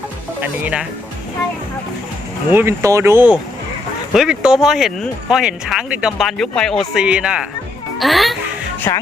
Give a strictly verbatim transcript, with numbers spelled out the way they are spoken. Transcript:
อันนี้นะ ใช่ครับ หมูปินโตดู เฮ้ยปินโตพอเห็นพอเห็นช้างดึกดำบรรพ์ยุคไมโอซีนอะช้าง